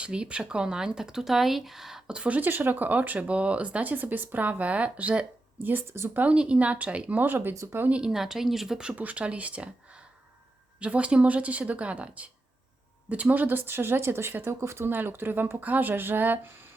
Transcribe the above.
Przekonań, tak tutaj otworzycie szeroko oczy, bo zdacie sobie sprawę, że jest zupełnie inaczej, może być zupełnie inaczej, niż wy przypuszczaliście. Że właśnie możecie się dogadać. Być może dostrzeżecie to światełko w tunelu, które wam pokaże, że